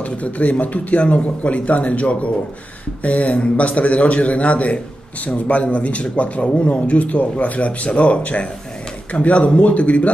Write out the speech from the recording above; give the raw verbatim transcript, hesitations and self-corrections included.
Quattro tre tre, ma tutti hanno qualità nel gioco. Eh, basta vedere oggi il Renate, se non sbaglio, andrà a vincere quattro a uno, giusto, con la Fila Pisalò, cioè è un campionato molto equilibrato.